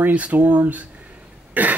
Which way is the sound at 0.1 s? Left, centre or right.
Right.